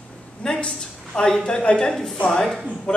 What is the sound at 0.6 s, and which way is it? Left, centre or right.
A man's voice, centre.